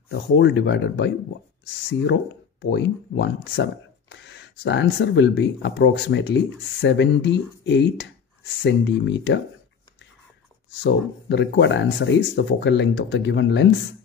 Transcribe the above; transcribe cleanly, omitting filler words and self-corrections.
the whole divided by 0.17. So answer will be approximately 78 centimeter. So the required answer is the focal length of the given lens.